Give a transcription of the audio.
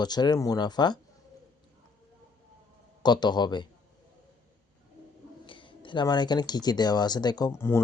বছরের মুনাফা কত হবে? তাহলে আমার এখানে কি কি দেওয়া আছে দেখো।